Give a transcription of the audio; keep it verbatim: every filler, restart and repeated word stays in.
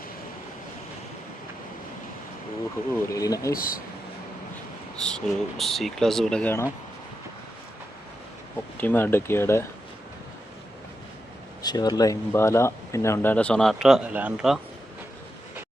ഓഹോ, really nice. So C class ഇവിടെ കാണാം. ഒപ്റ്റിമ ഡക്കിയുടെ ഷെവർലെ ഇമ്പാല, പിന്നെ ഹ്യുണ്ടായിയുടെ സൊനാറ്റ, എലാൻട്ര.